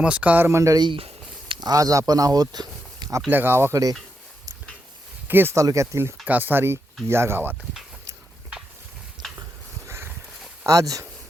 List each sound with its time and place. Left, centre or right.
0.0 s speech: centre
0.5 s speech: right
1.5 s speech: right
3.2 s speech: right
3.7 s speech: right
5.3 s speech: right
5.5 s speech: right
6.2 s speech: right
9.8 s a sound: right
10.7 s speech: right